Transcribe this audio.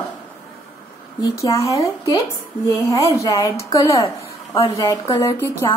ये क्या है किड्स? ये है रेड कलर। और रेड कलर के क्या